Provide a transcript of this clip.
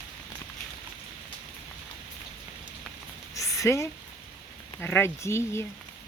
Все радіє.